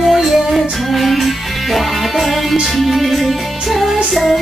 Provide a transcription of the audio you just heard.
夜城，花灯起，车声。